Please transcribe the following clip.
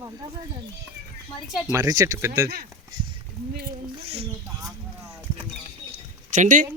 మర్రి చెట్టు పెద్దది. చంటి.